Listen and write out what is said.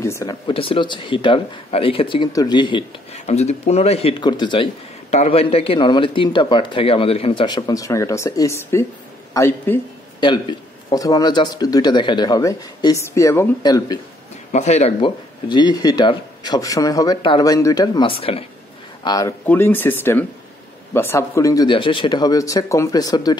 গেছিলাম, ওইটা ছিল হচ্ছে হিটার, আর এই ক্ষেত্রে কিন্তু রিহিট। আমি যদি পুনরায় হিট করতে চাই, টারবাইনটাকে নর্মালি তিনটা পার্ট থাকে আমাদের এখানে 450 মেগাওয়াট আছে, HP, IP, LP, অথবা আমরা জাস্ট দুইটা দেখাইলে হবে, এইচপি এবং এলপি। মাথায় রাখবো রিহিটার সবসময় হবে টারবাইন দুইটার মাঝখানে, আর কুলিং সিস্টেম বা সাবকুলিং যদি আসে সেটা হবে হচ্ছে কম্প্রেসর দুইটা।